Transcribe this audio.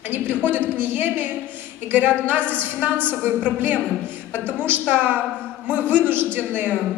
Они приходят к Неемии и говорят, у нас здесь финансовые проблемы, потому что мы вынуждены